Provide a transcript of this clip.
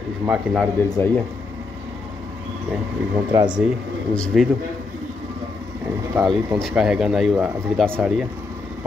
Os maquinários deles aí, né? Eles vão trazer os vidros. Tá ali, estão descarregando aí a vidraçaria.